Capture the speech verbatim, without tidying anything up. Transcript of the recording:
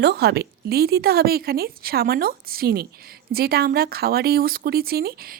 হবে। দিয়ে দিতে হবে এখানে সামান্য চিনি, যেটা আমরা খাবারে ইউজ করি চিনি।